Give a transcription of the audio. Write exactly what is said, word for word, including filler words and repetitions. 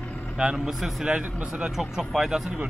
Yani mısır, silajlık mısırda çok çok faydasını gördük.